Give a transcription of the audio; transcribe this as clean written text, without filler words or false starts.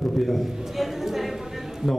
Propiedad. ¿Y es necesario ponerlo? No.